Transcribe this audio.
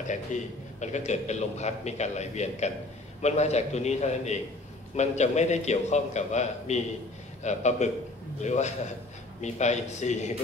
แทนที่มันก็เกิดเป็นลมพัดมีการไหลเวียนกัน มันมาจากตัวนี้เท่านั้นเอง มันจะไม่ได้เกี่ยวข้องกับว่ามีปลาบึกหรือว่า มีปลาอินทรี